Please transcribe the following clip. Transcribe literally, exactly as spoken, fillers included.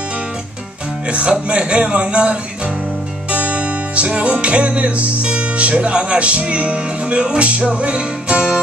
אחד מהם ענה לי, זהו כנס של אנשים מאושרים.